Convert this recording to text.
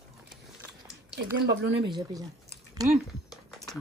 एक दिन बबलू ने भेजा पिज्जा।